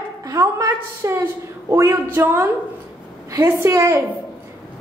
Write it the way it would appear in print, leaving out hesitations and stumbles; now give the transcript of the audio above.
How much change will John receive?